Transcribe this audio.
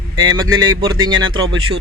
Eh, magle-labor din yan ng troubleshoot.